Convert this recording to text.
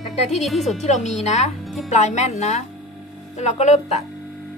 กรรไกรที่ดีที่สุดที่เรามีนะ ที่ปลายแม่นนะ แล้วเราก็เริ่มตัด